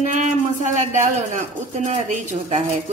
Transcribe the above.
जितना मसाला डालो ना उतना रिच होता है।